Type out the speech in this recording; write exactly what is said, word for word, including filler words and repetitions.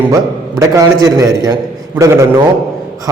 ഇവിടെ കാണിച്ചു തരുന്നതായിരിക്കാം. ഇവിടെ കണ്ടോ, നോ.